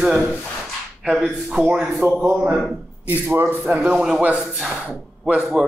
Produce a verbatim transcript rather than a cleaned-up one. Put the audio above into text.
Uh, have its core in Stockholm and eastwards, and the only west westward.